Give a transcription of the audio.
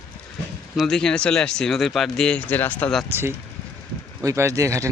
নদী কিনারে চলে আসছি, নদীর পাড় দিয়ে যে রাস্তা যাচ্ছি ওই পাশ দিয়ে ঘাটে।